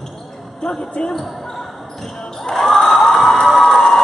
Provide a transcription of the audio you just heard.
Dunk it, Tim.